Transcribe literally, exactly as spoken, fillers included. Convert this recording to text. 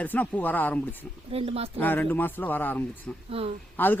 ஆயிடுச்சுன்னா பூ வர ஆரம்பிச்சிடும். ரெண்டு மாசத்துல. ரெண்டு மாசத்துல வர ஆரம்பிச்சிடும். ஆ. அதுக்கு.